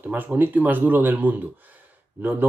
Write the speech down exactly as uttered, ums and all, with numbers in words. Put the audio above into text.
Más bonito y más duro del mundo. No, no.